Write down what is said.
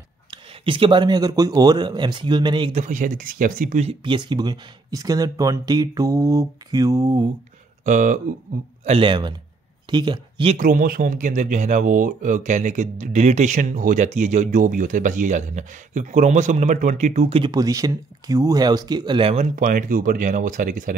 इसके बारे में अगर कोई और MCQ मैंने एक दफ़ा शायद किसी FCPS की बुक, इसके अंदर 22q11, ठीक है, ये क्रोमोसोम के अंदर जो है ना वो कहने के डिलीटेशन हो जाती है, जो भी होता है, बस ये याद रखना कि क्रोमोसोम नंबर 22 के जो पोजीशन Q है उसके 11 पॉइंट के ऊपर जो है ना वो सारे के सारे।